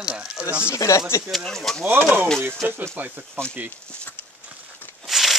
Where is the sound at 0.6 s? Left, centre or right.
Left.